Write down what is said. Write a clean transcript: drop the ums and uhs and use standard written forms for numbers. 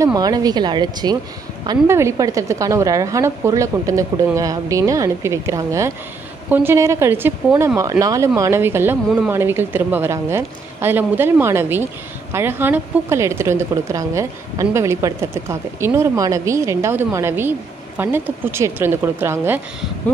மாணவிகள் அழைச்சி அன்பை வெளிப்படுத்துறதுக்கான ஒரு அழகான பொருளை கொண்டு வந்து கொடுங்க அப்படின்னு அனுப்பி வைக்கிறாங்க. கொஞ்ச நேரம் கழித்து போன 4 மாணவிகளில் 3 மாணவிகள் திரும்ப வராங்க. அதில் முதல் மாணவி அழகான பூக்கள் எடுத்துகிட்டு வந்து கொடுக்குறாங்க அன்பை வெளிப்படுத்துறதுக்காக. இன்னொரு மாணவி, ரெண்டாவது மாணவி வண்ணத்து பூச்சி எடுத்துகிட்டு வந்து கொடுக்குறாங்க.